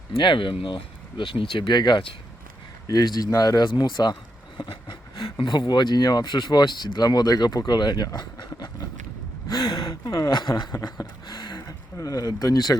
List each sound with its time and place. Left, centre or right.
0.2 s speech: left
2.8 s speech: left